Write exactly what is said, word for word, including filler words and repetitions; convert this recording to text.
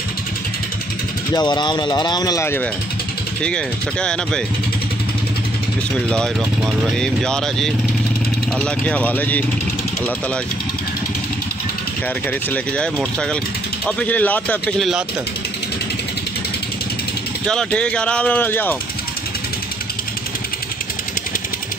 जाओ आराम नाल, आराम नाल आ जावे, ठीक है। सटिया है ना पे। बिस्मिल्लाहिर्रहमानिर्रहीम। जा रहा जी अल्लाह के हवाले जी, अल्लाह ताला खैर खैरियत से लेके जाए मोटरसाइकिल। और पिछली लात है, पिछली लात। चलो ठीक है, आराम आराम जाओ।